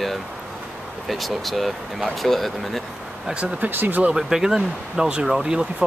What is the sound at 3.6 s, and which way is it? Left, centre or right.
Speech, right.